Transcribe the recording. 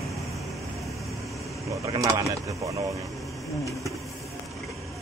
Kok terkenal anak dilebokno wong.